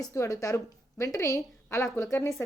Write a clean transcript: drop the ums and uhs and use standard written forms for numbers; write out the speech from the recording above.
అడుగుతారు. వెంటనే అలా కులకర్ణి.